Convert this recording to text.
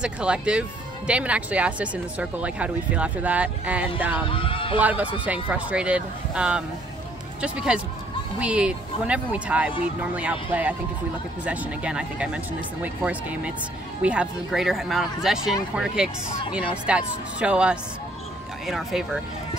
As a collective, Daymon actually asked us in the circle, like, how do we feel after that? And a lot of us were saying frustrated, just because whenever we tie, we normally outplay. I think if we look at possession again, I think I mentioned this in the Wake Forest game, we have the greater amount of possession, corner kicks, you know, stats show us in our favor.